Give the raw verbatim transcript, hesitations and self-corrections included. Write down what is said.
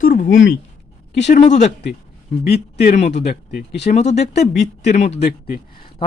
ভূমি কিসের মতো দেখতে? বৃত্তের মতো দেখতে। কিসের মতো দেখতে? বৃত্তের মতো দেখতে।